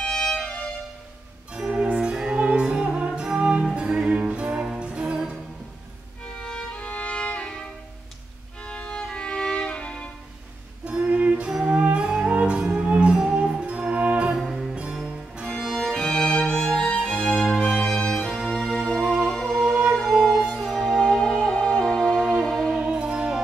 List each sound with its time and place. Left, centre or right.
0.0 s music: centre
1.5 s music: centre
6.4 s music: centre
6.9 s violin: left
8.6 s music: left
10.9 s music: right
14.3 s music: centre
15.5 s violin: centre
16.8 s music: centre
17.2 s music: centre
18.3 s music: centre
21.1 s music: centre
22.8 s music: centre